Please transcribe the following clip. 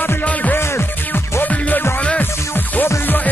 Big up Ken. Oh, big up Johnny. Oh, big up.